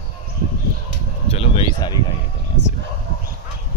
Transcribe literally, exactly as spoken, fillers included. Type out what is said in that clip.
चलो गई सारी गायें तो यहाँ से।